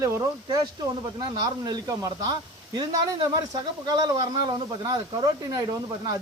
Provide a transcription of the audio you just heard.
வரும். டேஸ்ட்டு வந்து பார்த்தீங்கன்னா நார்மல் நெல்லிக்காய் மாதிரி தான் இருந்தாலும் இந்த மாதிரி சிகப்பு கலரில் வரனால வந்து பார்த்தீங்கன்னா அது கரோட்டினாய்டு வந்து பார்த்தீங்கன்னா.